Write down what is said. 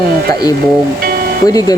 Kaibog, pwede.